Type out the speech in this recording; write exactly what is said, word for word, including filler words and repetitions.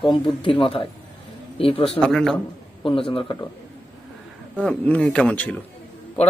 কম বুদ্ধির মাথায় এই প্রশ্ন। আপনার নাম? পূর্ণচন্দ্র খাটুয়া। উম, কেমন ছিল?